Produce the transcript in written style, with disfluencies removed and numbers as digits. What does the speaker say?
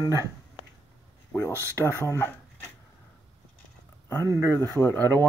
And we'll stuff them under the foot. I don't